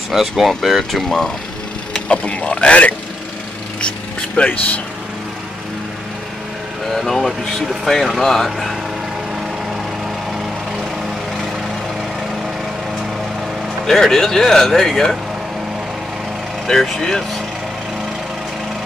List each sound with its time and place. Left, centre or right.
0.1 s speech: centre
2.0 s speech: left
4.4 s speech: left
6.9 s speech: centre
13.8 s speech: centre
16.6 s speech: centre